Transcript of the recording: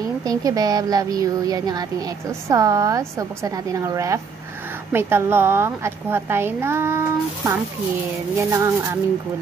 Thank you, Beb. Love you. Yan yung ating XO sauce. So, buksan natin ang ref. May talong at kuha tayo ng pumpkin. Yan lang ang aming gulay.